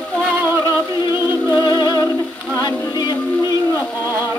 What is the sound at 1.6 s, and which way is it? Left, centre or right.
Music, left.